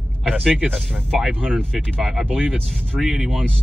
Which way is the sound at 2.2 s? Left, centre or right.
Right.